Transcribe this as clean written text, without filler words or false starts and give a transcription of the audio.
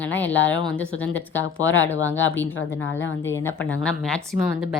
எல்லாரும் வந்து சுதந்திரத்துக்காக போராடுவாங்க அப்படின்றதுனால வந்து என்ன பண்ணாங்கன்னா, மேக்ஸிமம் வந்து.